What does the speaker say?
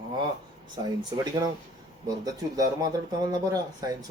Science പഠിക്കണം. വെറുതെ ചുരിദാർ മാത്രം എടുക്കാൻ വന്നാ പോരാ, സയൻസ്.